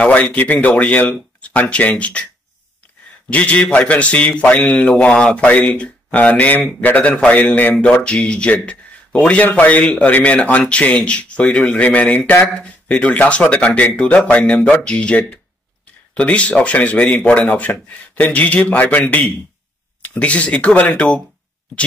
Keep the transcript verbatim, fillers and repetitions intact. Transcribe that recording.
While keeping the original unchanged. Gzip hyphen c file, uh, file uh, name greater than file name dot gz. The original file uh, remain unchanged, so it will remain intact. It will transfer the content to the file name dot gz. So this option is very important option. Then gzip hyphen d. This is equivalent to